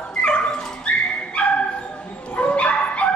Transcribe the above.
(no speech)